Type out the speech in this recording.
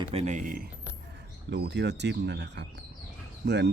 ไปใน รูที่เราจิ้มนั่นแหละครับ เหมือน